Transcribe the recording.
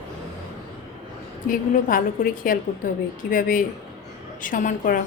এগুলো ভালো করে খেয়াল করতে হবে কিভাবে সমান করা।